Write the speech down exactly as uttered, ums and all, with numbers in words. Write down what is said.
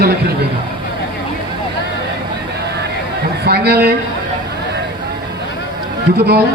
খেলবে না। ফাইনালে দুটো দল।